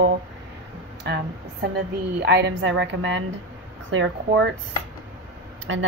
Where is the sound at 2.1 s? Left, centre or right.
Right.